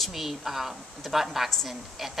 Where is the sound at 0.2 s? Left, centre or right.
Centre.